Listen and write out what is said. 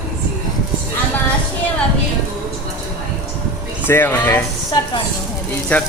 આમાં સેવ આવી. સેવ હે. ચટણી હે. ઈ.